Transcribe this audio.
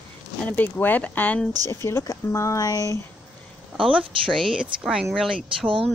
And a big web. And if you look at my olive tree, it's growing really tall.